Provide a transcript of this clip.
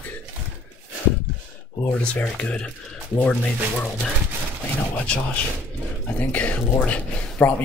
Lord is very good. Lord made the world. But you know what, Josh? I think Lord brought me.